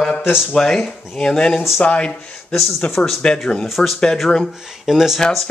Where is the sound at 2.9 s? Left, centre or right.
Centre.